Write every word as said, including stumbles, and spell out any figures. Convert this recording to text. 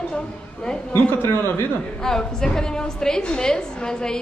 Então, né? Nunca treinou na vida? Ah, eu fiz academia uns três meses, mas aí.